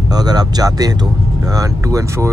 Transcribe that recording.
अगर आप जाते हैं तो to and fro.